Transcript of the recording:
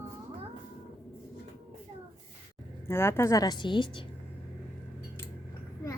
Злата зараз їсть.